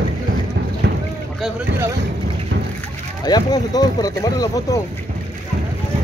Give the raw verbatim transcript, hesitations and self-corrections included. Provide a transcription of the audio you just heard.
Acá enfrente, mira, ven. Allá pónganse todos para tomarle la foto.